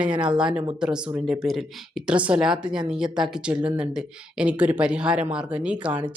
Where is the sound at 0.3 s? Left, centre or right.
Centre.